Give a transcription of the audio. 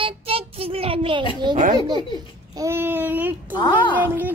हाँ।